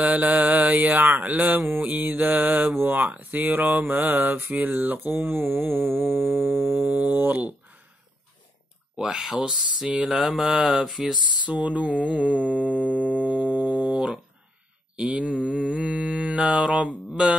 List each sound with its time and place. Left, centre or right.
0.0 s mantra: right
2.7 s mantra: right
7.1 s mantra: right
8.9 s speech: centre
9.9 s mantra: centre
11.4 s mantra: right
15.0 s mantra: right